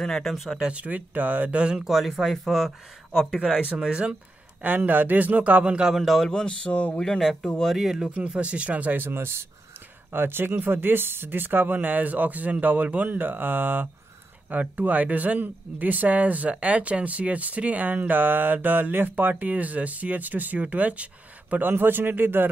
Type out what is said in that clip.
Atoms attached to it, doesn't qualify for optical isomerism, and there is no carbon-carbon double bond, so we don't have to worry looking for cis-trans isomers. Checking for this carbon has oxygen double bond, 2 hydrogen, this has H and CH3, and the left part is CH2CO2H, but unfortunately the